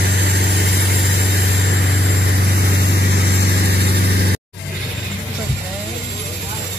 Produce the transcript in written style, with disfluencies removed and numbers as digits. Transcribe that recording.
(no speech)